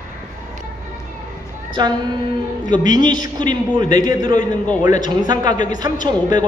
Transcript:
짠! 이거 미니 슈크림볼 4개 들어있는 거 원래 정상 가격이 3,500원.